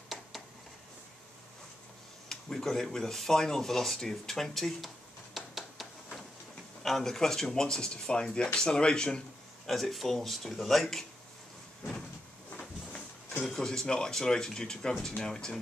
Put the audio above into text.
We've got it with a final velocity of 20, and the question wants us to find the acceleration as it falls through the lake, because of course it's not accelerated due to gravity now, it's in